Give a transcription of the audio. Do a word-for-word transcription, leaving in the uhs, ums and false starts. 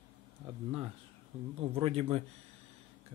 Одна. Ну, вроде бы.